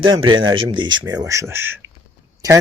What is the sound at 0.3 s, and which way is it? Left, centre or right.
Speech, centre.